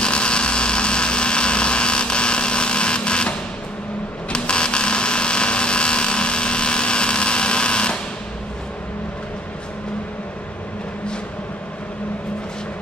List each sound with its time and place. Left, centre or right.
0.0 s hum: left